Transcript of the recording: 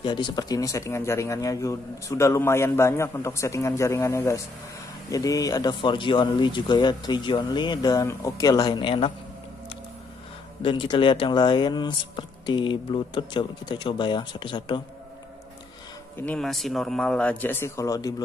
Jadi seperti ini settingan jaringannya, sudah lumayan banyak untuk settingan jaringannya guys. Jadi ada 4G only juga ya, 3G only, dan oke lah ini enak. Dan kita lihat yang lain seperti Bluetooth, coba kita coba ya satu-satu. Ini masih normal aja sih kalau di